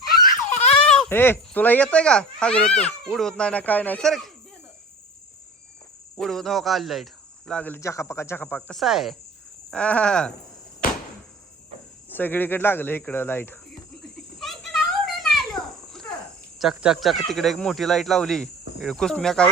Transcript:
हे तुला येतंय का हागरे? तू उडवत नाही ना काय नाही, सर उडवत हो का? आली लाईट लागली, जकापका जकापका. कसं आहे? आहा. सगळीकडे लागलं इकडं लाईट. चक चक चक. तिकडे एक मोठी लाईट लावली. इकडे कुसम्या काय.